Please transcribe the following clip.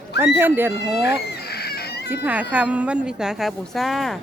วันเพ็ญเดือน 6 15 ค่ำวันวิสาขบูชา